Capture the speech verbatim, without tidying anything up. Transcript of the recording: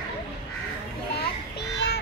Let me.